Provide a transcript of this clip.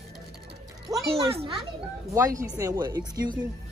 Who is? Why you keep saying what? Excuse me?